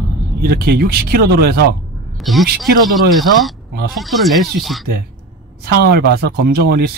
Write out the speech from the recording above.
이렇게 60km 도로에서 속도를 낼 수 있을 때 상황을 봐서 검정원이.